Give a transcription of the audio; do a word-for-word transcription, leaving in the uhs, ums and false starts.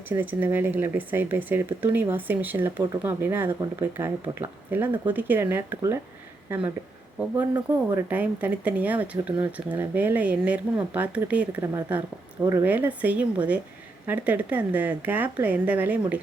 சின்ன சின்ன வேலைகள் அப்படியே side by side. இப்போ துணி வாஷிங் மிஷினில் போட்டிருக்கோம் அப்படின்னா அதை கொண்டு போய் காய போடலாம். எல்லாம் அந்த கொதிக்கிற நேரத்துக்குள்ளே நம்ம அப்படி ஒவ்வொன்றுக்கும் ஒவ்வொரு டைம் தனித்தனியாக வச்சுக்கிட்டு இருந்தோம்னு வச்சுக்கோங்களேன், வேலை எந்நேரமும் நம்ம பார்த்துக்கிட்டே இருக்கிற மாதிரி தான் இருக்கும். ஒரு வேலை செய்யும் போதே அடுத்தடுத்து அந்த கேப்பில் எந்த வேலையும் முடிக்கல.